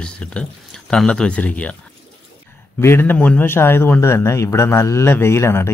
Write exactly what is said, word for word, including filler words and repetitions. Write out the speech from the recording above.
ഒഴിച്ചിട്ട് തണലത്ത് വെച്ചിരിക്കുക. വീടിന്റെ മുൻവശം ആയതുകൊണ്ട് തന്നെ ഇവിടെ നല്ല വെയിലാണ് കേട്ടോ.